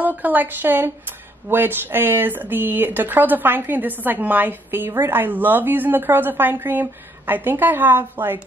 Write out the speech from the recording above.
Collection, which is the Curl Define Cream. This is like my favorite. I love using the Curl Define Cream. I think I have like